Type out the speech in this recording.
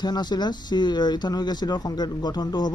আছিলে, ইথানয়িক এচিডৰ সংকেত গঠনটো হ'ব।